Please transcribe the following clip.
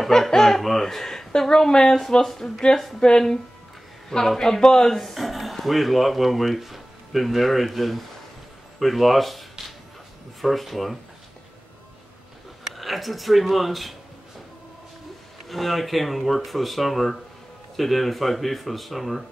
Back 9 months. The romance must have just been a buzz. We had when we'd been married, then we'd lost the first one. After 3 months, and then I came and worked for the summer, did NFIB for the summer.